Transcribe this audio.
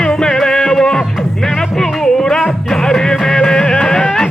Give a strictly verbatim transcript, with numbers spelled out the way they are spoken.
மேலேவோ நினப்பு ஊரா யாரு மேலே?